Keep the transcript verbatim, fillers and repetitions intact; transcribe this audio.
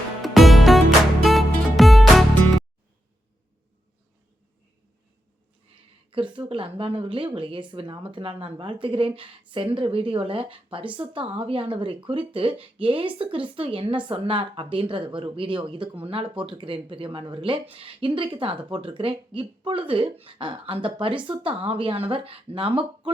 கிறிஸ்துவுக்குள் அன்பானவர்களே, உங்களை இயேசுவின் நாமத்தினால் நான் வாழ்த்துகிறேன். சென்ற வீடியோவில் பரிசுத்த ஆவியானவரை குறித்து இயேசு கிறிஸ்து என்ன சொன்னார் அப்படின்றத ஒரு வீடியோ இதுக்கு முன்னால் போட்டிருக்கிறேன் பிரியமானவர்களே. இன்றைக்கு தான் அதை போட்டிருக்கிறேன். இப்பொழுது அந்த பரிசுத்த ஆவியானவர் நமக்குள்.